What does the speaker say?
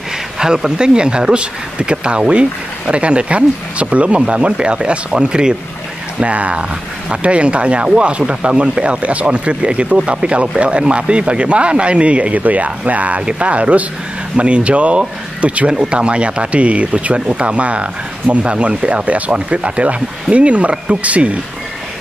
Hal penting yang harus diketahui rekan-rekan sebelum membangun PLTS on grid. Nah, ada yang tanya, wah sudah bangun PLTS on grid kayak gitu, tapi kalau PLN mati bagaimana ini kayak gitu ya. Nah, kita harus meninjau tujuan utamanya tadi. Tujuan utama membangun PLTS on grid adalah ingin mereduksi